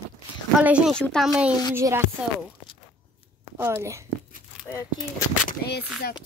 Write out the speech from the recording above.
Olha, gente, o tamanho do girassol. Olha. Foi aqui, tem esses aqui.